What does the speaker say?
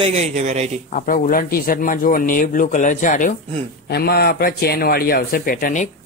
કઈ કઈ છે વેરાયટી? આપણે ઉલન ટી શર્ટમાં જો navy blue colour છે આર્યો. એમાં આપણે ચેન વાળી આવશે પેટર્ન એક.